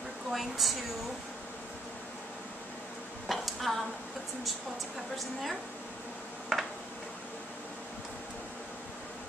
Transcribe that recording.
We're going to put some chipotle peppers in there.